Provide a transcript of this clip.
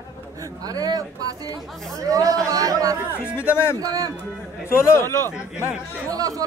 अरे पासे। Sushmita ma'am solo ma'am. Solo.